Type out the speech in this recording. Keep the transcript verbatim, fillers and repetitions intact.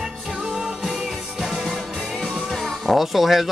Also has